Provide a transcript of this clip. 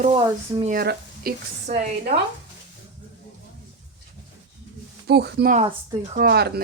Розмір XL. Пухнастий, гарний.